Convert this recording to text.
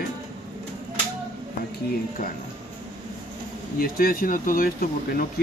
Aquí en Canon. Y estoy haciendo todo esto porque no quiero.